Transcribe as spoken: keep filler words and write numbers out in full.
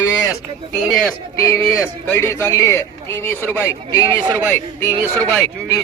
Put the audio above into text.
वीस, तीस, तेवीस. कैडी चांगली आहे. तेवीस रुपये, तेवीस रुपये, तेवीस रुपये.